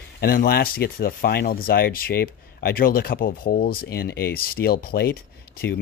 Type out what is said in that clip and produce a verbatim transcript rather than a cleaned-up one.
And then last, to get to the final desired shape, I drilled a couple of holes in a steel plate to